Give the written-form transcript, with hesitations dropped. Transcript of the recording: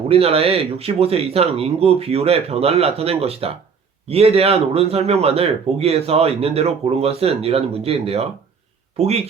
우리나라의 65세 이상 인구 비율의 변화를 나타낸 것이다. 이에 대한 옳은 설명만을 보기에서 있는 대로 고른 것은? 이라는 문제인데요. 보기.